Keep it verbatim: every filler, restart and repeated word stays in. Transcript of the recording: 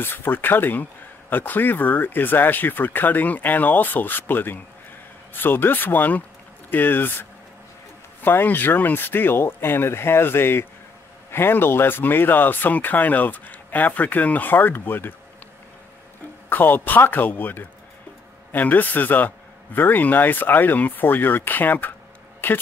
For cutting. A cleaver is actually for cutting and also splitting. So this one is fine German steel, and it has a handle that's made out of some kind of African hardwood called Pakkawood. And this is a very nice item for your camp.